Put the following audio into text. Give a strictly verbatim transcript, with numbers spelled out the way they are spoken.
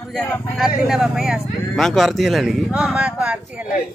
ପୂଜା ଆରତି ନେବା ପାଇଁ ଆସିଥିଲୁ। ମାଙ୍କ ଆରତି ହେଲାନି କି? ହଁ, ମାଙ୍କ ଆରତି ହେଲାଣି।